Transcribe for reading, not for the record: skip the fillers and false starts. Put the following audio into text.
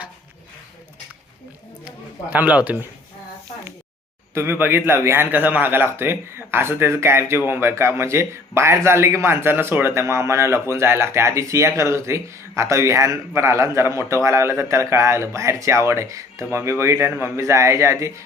थांबला हो तुम्ही. तुम्ही बघितला विहान कसा महागा लागतोय, असं त्याचं कायमची बोंब आहे का. म्हणजे बाहेर चालले की माणसांना सोडत नाही, मामांना लपून जायला लागते. आधी सिया करत होती, आता विहान पण आला आणि जरा मोठं व्हायला लागलं तर त्याला कळायला लागलं बाहेरची आवड आहे. तर मम्मी बघितलं आणि मम्मी जायच्या आधी.